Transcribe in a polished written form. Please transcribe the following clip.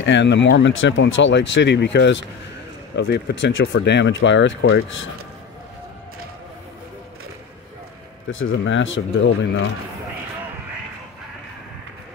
And the Mormon Temple in Salt Lake City because of the potential for damage by earthquakes. This is a massive building, though.